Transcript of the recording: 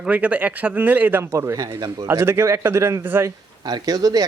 আগ্রহী ক্রেতা একসাথে নিলে এই দাম পড়বে। হ্যাঁ, এই দাম পড়বে। আর যদি কেউ একটা দুইটা নিতে চায়? আর কেউ যদি